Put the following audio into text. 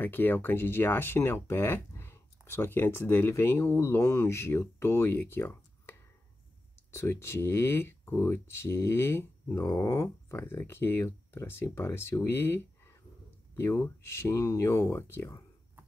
Aqui é o kanji de ashi, né? O pé. Só que antes dele vem o longe, o toi aqui, ó. Tsuchi, kuchi, no. Faz aqui o tracinho parece o i. E o shinyo aqui, ó.